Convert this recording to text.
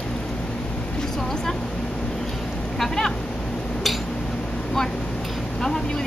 Could you swallow some? Cough it out. More. I'll help you with.